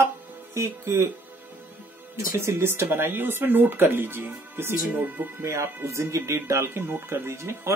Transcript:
एक छोटी सी लिस्ट बनाइए, उसमें नोट कर लीजिए, किसी भी नोटबुक में आप उस दिन की डेट डाल के नोट कर दीजिए। और।